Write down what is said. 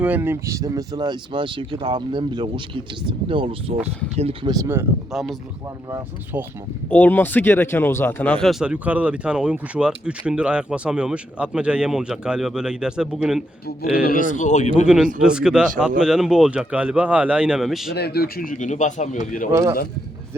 Güvendiğim kişi de mesela İsmail Şevket abimden bile kuş getirsin. Ne olursa olsun. Kendi kümesime damızlıklarımın arasına sokmam. Olması gereken o zaten. Arkadaşlar yukarıda da bir tane oyun kuşu var. 3 gündür ayak basamıyormuş. Atmaca yem olacak galiba böyle giderse. Bugünün Bugünün rızkı o gibi. Rızkı o Bugünün rızkı gibi da inşallah. Atmaca'nın bu olacak galiba. Hala inememiş. Grevde üçüncü günü basamıyor yere oyundan.